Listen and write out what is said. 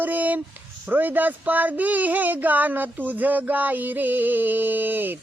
रे. रोहिदास पारधी हे गाणं तुझ गाई रे.